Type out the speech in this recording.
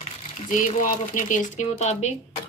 जी वो आप अपने टेस्ट के मुताबिक।